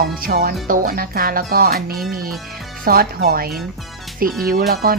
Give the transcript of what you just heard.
2 ช้อนโต๊ะนะคะ แล้วก็อันนี้มีซอสหอยซีอิ๊วแล้วก็